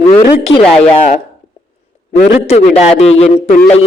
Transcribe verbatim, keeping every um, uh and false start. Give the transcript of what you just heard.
வெறுக்கிறாயா? வெறுத்து விடாதே என் பிள்ளை.